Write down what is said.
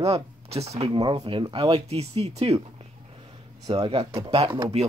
Not just a big Marvel fan. I like DC too. So I got the Batmobile.